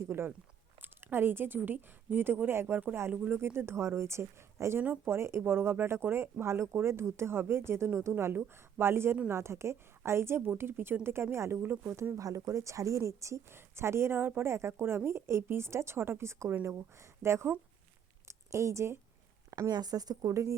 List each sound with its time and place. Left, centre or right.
0.8 s speech: right
3.1 s speech: right
3.3 s a woman's voice: right
12.1 s speech: right
13.5 s a woman's voice: right
19.5 s speech: right